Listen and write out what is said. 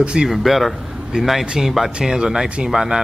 Looks even better. The 19 by 10s or 19 by 9.